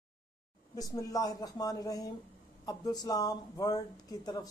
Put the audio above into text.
बिस्मिल्लाहिर्रहमानिर्रहीम। अब्दुल सलाम वर्ल्ड की तरफ।